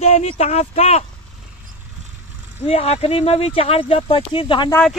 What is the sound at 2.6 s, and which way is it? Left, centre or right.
Speech, left.